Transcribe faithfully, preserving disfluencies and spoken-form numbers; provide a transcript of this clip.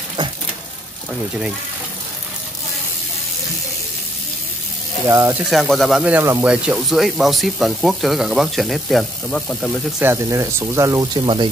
Các bác nhìn trên hình. Thì, uh, chiếc xe có giá bán bên em là mười triệu rưỡi, bao ship toàn quốc cho tất cả các bác chuyển hết tiền. Các bác quan tâm đến chiếc xe thì liên hệ số Zalo trên màn hình.